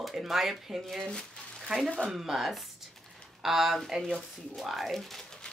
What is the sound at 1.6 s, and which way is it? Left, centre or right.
Speech, centre.